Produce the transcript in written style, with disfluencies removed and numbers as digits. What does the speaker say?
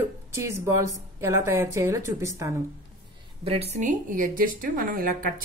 Cheese balls ఎలా తయారు చేయాలో చూపిస్తాను. బ్రెడ్స్ని ఈ అడ్జస్ట్ మనం ఇలా కట్